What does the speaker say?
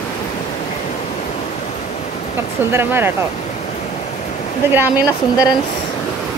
കുറച്ച് സുന്ദരന്മാരാട്ടോ. ഇത് ഗ്രാമീണ സുന്ദരൻസ്.